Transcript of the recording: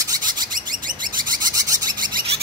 (no speech)